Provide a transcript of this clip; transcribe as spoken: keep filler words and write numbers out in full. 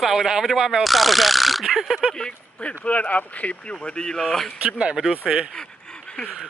เซานะไม่ได้ว่าแมวเซานะ เมื่อกี้เห็นเพื่อนอัพคลิปอยู่พอดีเลย คลิปไหนมาดูซิ